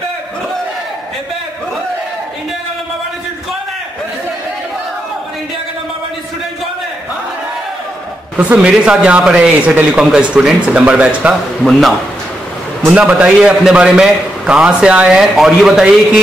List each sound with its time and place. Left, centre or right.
8.4 s a man's voice: centre
12.8 s a man's voice: centre